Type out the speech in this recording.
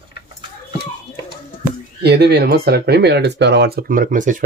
எது வேணுமோ செலக்ட் பண்ணி மேலே டிஸ்பிளே வாட்ஸ்அப் நம்பருக்கு மெசேஜ்.